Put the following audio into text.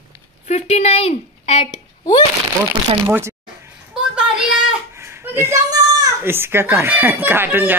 59 8। 4% मोची। बहुत भारी है, मैं गिर जाऊंगा। इसका कार्टून।